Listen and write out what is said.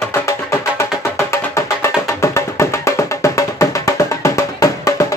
(no speech)